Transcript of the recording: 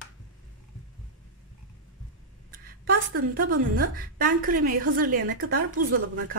Pastanın tabanını ben kremayı hazırlayana kadar buzdolabına